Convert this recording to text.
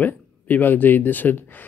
বিভাগ যেই দেশের।